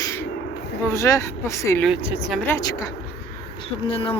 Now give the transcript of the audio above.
Бо вже посилюється ця мрячка, щоб не нам.